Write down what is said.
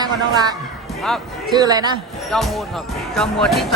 ก่อนน้องละ ครับ ชื่ออะไรนะ จอมโหดครับ จอมโหดที่